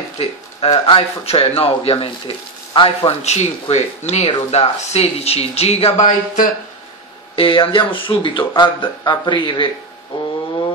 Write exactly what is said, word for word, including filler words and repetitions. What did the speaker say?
Eh, iPhone, cioè no, ovviamente iPhone cinque nero da sedici gigabyte, e andiamo subito ad aprire. Oh.